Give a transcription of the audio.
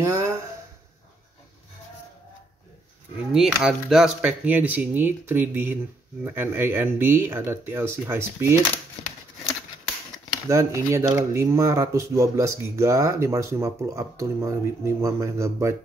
Ini ada speknya di sini 3D NAND, ada TLC high speed, dan ini adalah 512 GB, 550 up to 5 MB.